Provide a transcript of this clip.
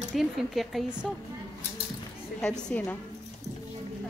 الدين فين كيقيسوا حابسينه.